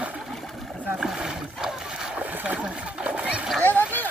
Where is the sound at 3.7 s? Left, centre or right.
Left.